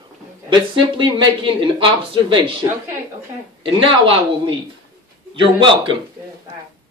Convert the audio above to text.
Okay. But simply making an observation. Okay, okay. And now I will leave. You're welcome. Good, bye.